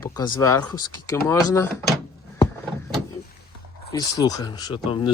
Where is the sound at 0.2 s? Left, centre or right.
Centre.